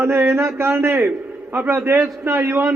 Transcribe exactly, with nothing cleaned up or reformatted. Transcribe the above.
અને એના કારણે આપણા દેશના યુવાનો.